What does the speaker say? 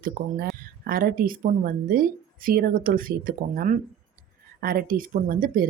சேர்த்துக்கோங்க. அரை டீஸ்பூன் வந்து சீரகத்தூள் சேர்த்துக்கோங்க. அரை டீஸ்பூன் வந்து.